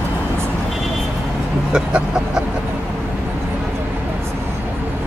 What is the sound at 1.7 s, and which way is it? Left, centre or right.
Vehicle, centre.